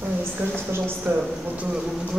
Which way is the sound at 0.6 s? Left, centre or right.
Right.